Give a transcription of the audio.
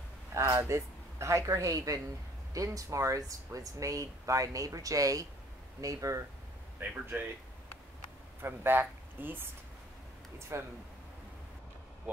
This Hiker Haven Dinsmore's was made by Neighbor Jay. Neighbor Jay. From back east. He's from...